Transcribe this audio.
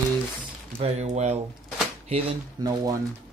Is very well hidden, no one